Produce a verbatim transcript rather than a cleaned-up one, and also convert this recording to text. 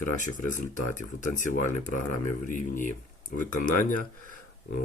Кращих результатів у танцювальній програмі в рівні виконання.